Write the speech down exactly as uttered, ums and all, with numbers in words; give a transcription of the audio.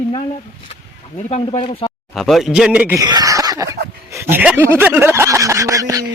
അങ്ങനെ അങ്ങോട്ട് പോയ. അപ്പൊ ഇജ്ജ് എണ്ണിക്ക്. ഇരുപത്.